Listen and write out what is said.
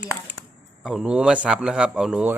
เอาหนูมาสับนะครับ เอาหนู